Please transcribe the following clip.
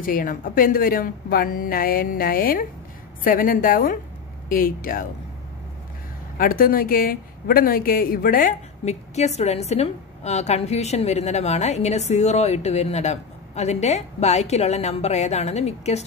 ചെയ്യണം. അപ്പോൾ എന്ത് വരും? 1997 എന്താവും? 8 ആവും. അടുത്തത് നോക്കിയേ, ഇവിടെ നോക്കിയേ, ഇവിടെ മിക്ക സ്റ്റുഡൻസിനും കൺഫ്യൂഷൻ വരുന്നിടമാണ് ഇങ്ങനെ 0 ഇട്ട് വരുന്നിടം. അതിന്റെ ബാക്കിലുള്ള നമ്പർ ഏതാണെന്ന് മിക്ക